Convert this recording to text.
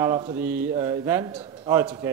After the event. Oh, it's okay.